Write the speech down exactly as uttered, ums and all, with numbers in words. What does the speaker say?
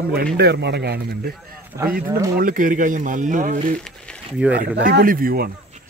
രണ്ട് ഏർമാടം കാണുന്നുണ്ട്. അപ്പൊ ഇതിന്റെ മുകളിൽ കയറി കഴിഞ്ഞാൽ നല്ലൊരു ഒരു വ്യൂ ആയിരിക്കും, അടിപൊളി വ്യൂ ആണ്.